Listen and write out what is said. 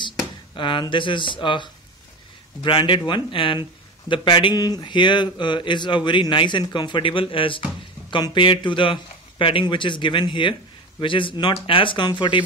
And this is a branded one, and the padding here is a very nice and comfortable as compared to the padding which is given here, which is not as comfortable.